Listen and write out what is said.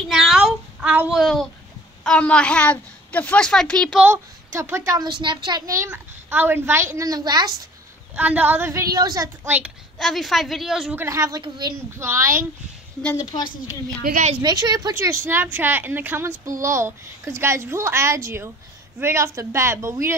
Now I will have the first 5 people to put down the Snapchat name. I'll invite, and then the rest on the other videos, that like every 5 videos we're gonna have like a random drawing, and then the person's gonna be on. You guys, make sure you put your Snapchat in the comments below, because guys, we'll add you right off the bat, but we